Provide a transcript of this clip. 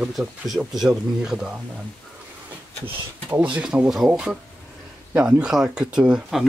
Heb ik dat dus op dezelfde manier gedaan. En dus alles ligt nou wat hoger. Ja, nu ga ik het. Nu